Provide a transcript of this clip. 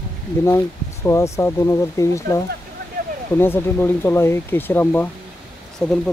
दिनांक 16/6/2023ला पुण्यासाठी लोडिंग चालू आहे. केशर आंबा सदन.